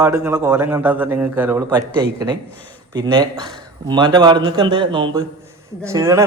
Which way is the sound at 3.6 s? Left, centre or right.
Centre.